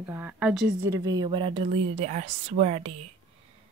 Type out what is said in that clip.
God, I just did a video, but I deleted it. I swear I did.